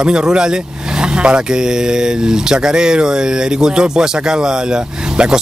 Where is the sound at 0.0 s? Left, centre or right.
Centre.